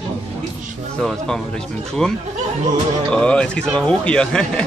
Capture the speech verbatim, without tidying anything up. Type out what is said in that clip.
So, jetzt fahren wir gleich mit dem Turm. Oh, jetzt geht's aber hoch hier.